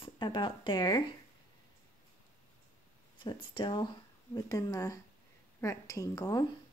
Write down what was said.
About there. So it's still within the rectangle.